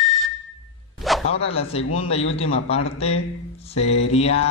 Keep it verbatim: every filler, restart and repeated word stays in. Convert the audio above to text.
Ahora la segunda y última parte sería.